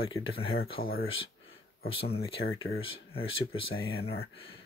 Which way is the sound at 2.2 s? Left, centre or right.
Left.